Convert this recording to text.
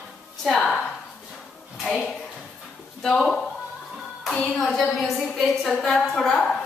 4, 1, 2, 3। और जब म्यूजिक तेज चलता है थोड़ा।